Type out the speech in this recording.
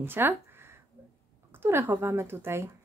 Które chowamy tutaj.